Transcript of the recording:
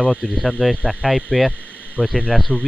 Utilizando esta Hyper, pues en la subida.